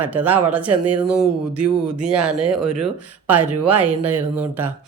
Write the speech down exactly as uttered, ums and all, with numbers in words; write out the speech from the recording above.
മറ്റേത് അവിടെ ചെന്നിരുന്ന് ഊതി ഊതി ഞാൻ ഒരു പരുവായിണ്ടായിരുന്നു കേട്ടോ.